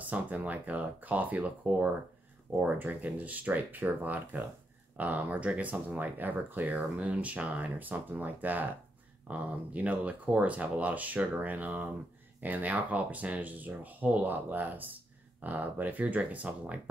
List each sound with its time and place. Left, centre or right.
0.0 s speech: right